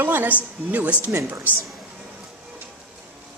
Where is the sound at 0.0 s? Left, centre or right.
Right.